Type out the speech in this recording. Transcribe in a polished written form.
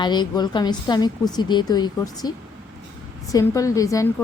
আর এই গোল কামিজটা আমি কুচি দিয়ে তৈরি করছি, সিম্পল ডিজাইন।